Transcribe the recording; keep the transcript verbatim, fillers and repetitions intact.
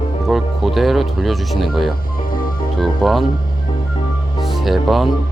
이걸 그대로 돌려주시는 거예요. 두 번, 세 번.